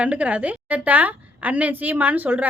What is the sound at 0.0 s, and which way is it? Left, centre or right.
A woman's voice, right.